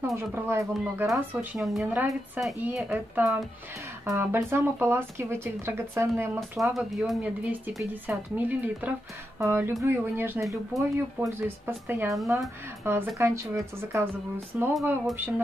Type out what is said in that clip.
Уже брала его много раз, очень он мне нравится. И это бальзам-ополаскиватель «Драгоценные масла» в объеме 250 мл. Люблю его нежной любовью, пользуюсь постоянно. Заканчивается, заказываю снова. В общем,